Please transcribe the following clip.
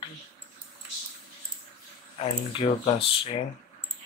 and give constraint.